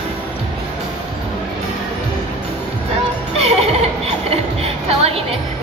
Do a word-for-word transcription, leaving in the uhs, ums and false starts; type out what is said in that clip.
かわいいね。